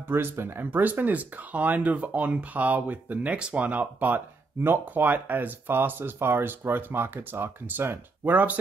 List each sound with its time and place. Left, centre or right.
0.1 s speech: right